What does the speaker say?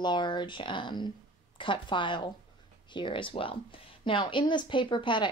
Large cut file here as well. Now in this paper pad I